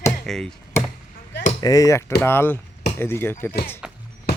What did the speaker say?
এই এই একটা ডাল এদিকে কেটেছে।